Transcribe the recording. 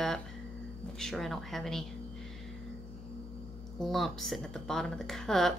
Make sure I don't have any lumps sitting at the bottom of the cup.